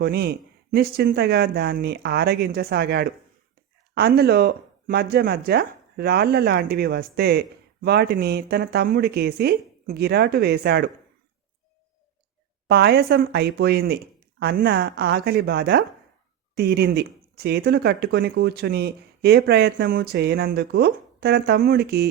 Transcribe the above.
కొని నిశ్చింతగా దాన్ని ఆరగించసాగాడు. అందులో మధ్య మధ్య రాళ్ల లాంటివి వస్తే వాటిని తన తమ్ముడికేసి గిరాటు వేశాడు. పాయసం అయిపోయింది. అన్న ఆకలి బాధ తీరింది. చేతులు కట్టుకొని కూర్చుని ఏ ప్రయత్నము చేయనందుకు తన తమ్ముడికి.